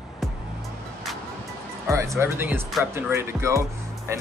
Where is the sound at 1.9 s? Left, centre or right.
Centre.